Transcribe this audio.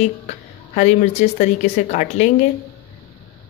हरी मिर्ची इस तरीके से काट लेंगे।